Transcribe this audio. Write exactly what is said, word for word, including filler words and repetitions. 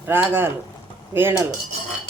రాగాలు, వీణలు.